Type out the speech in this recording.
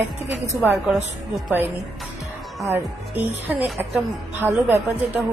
থেকে কিছু বার করার সুযোগ পাইনি। আর এইখানে একটা ভালো ব্যাপার যেটা।